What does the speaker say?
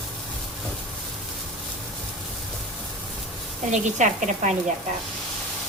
അതിലേക്ക് ശർക്കരപ്പാനി ചേർക്കാം.